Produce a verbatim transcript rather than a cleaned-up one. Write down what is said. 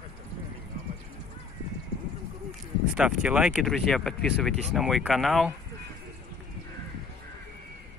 Ставьте лайки, друзья, подписывайтесь на мой канал.